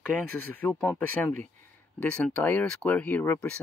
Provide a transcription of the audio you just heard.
Okay, this is the fuel pump assembly. This entire square here represents